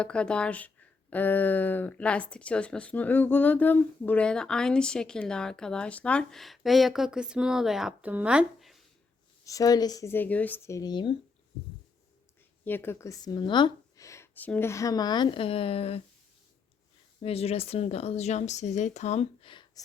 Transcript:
Kadar lastik çalışmasını uyguladım. Buraya da aynı şekilde arkadaşlar ve yaka kısmına da yaptım ben. Şöyle size göstereyim yaka kısmını. Şimdi hemen mezurasını da alacağım size tam.